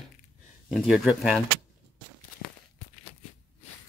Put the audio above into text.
Into your drip pan.